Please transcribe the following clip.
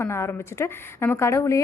பண்ண ஆரம்பிச்சுட்டு நம்ம கடவுளையே.